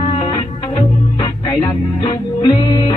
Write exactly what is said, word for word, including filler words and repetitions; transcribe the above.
Kay nagdubli.